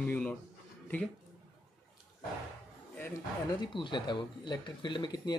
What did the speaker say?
Mu naught, ठीक है। Energy पूछ लेता है वो, इलेक्ट्रिक फील्ड में कितनी।